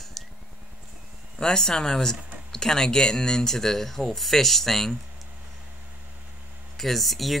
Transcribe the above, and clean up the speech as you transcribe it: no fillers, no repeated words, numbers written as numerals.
Last time I was kind of getting into the whole fish thing, because you